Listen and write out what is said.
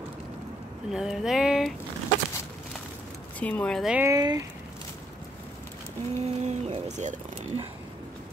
Another there. Two more there. And where was the other one?